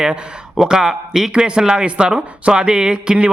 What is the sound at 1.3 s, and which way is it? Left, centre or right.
Speech, centre.